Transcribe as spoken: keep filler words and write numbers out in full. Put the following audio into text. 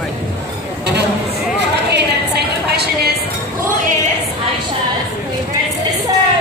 Okay, the second question is, who is Aisha's favorite sister?